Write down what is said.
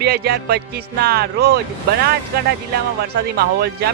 2025ના રોજ બનાસકાંઠા જિલ્લામાં વરસાદી માહોલ.